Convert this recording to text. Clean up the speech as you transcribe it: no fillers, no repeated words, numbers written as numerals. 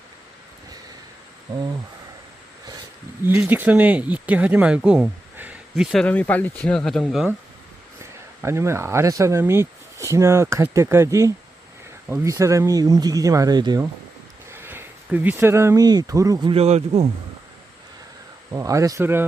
일직선에 있게 하지 말고 윗사람이 빨리 지나가던가 아니면 아랫사람이 지나갈 때까지 윗사람이 움직이지 말아야 돼요. 그 윗사람이 돌을 굴려가지고 아랫사람.